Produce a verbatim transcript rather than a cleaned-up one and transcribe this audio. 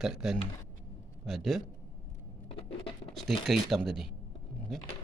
Lekatkan pada stiker hitam tadi. Okey.